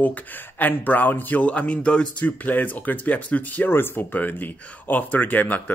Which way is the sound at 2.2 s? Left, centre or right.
Left.